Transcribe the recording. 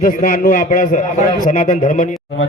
સ્નાનનું આપણા સનાતન ધર્મની.